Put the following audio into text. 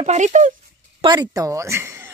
¿Paritos? Paritos.